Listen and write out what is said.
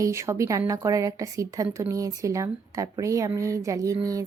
এই সবই রান্না করার একটা সিদ্ধান্ত নিয়েছিলাম। তারপরেই আমি জ্বালিয়ে নিয়ে।